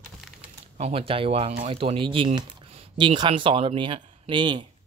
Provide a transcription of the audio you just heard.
เอาหัวใจวางเอาไอ้ตัวนี้ยิงคันสอนแบบนี้ฮะ นี่